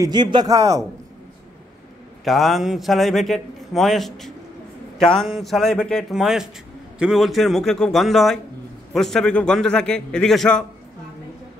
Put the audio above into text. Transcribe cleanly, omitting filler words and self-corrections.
জিভ দেখাও। Tongue salivated moist, tongue salivated moist. তুমি বলছো মুখে খুব গন্ধ হয়, প্রস্রাবে খুব গন্ধ থাকে, এদিকে এসো।